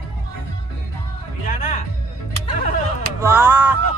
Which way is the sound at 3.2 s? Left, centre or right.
Centre.